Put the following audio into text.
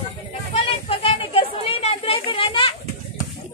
Nagpalit pa gani gasolina ang driver ana.